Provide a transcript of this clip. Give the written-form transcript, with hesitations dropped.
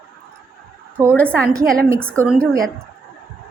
थोडंसं आणखी याला मिक्स करून घेऊयात.